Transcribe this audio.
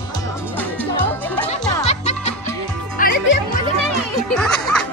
अरे ते बोली नाही.